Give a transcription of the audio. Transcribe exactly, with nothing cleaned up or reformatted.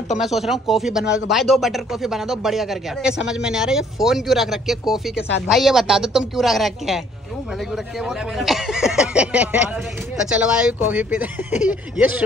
तो मैं सोच रहा हूँ कॉफी बनवा दो भाई, दो बटर कॉफी बना दो बढ़िया करके। ये समझ में नहीं आ रहा ये फोन क्यों रख रखे कॉफी के साथ, भाई ये बता दो तुम क्यों रख रखे हैं? क्यों मैंने क्यों रखे वो? तो चलो भाई कॉफी पी। ये।